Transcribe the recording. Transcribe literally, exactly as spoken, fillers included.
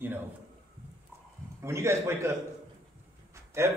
You know, when you guys wake up.